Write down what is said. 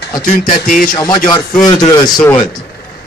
A tüntetés a magyar földről szólt.